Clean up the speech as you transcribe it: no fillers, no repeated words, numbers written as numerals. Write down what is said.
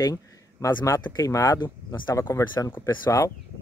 Tem, mas mato queimado, nós estava conversando com o pessoal.